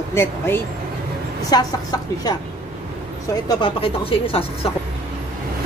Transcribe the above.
Outlet, okay? Isasaksak nyo siya. So ito, papakita ko sa inyo, sasaksak ko.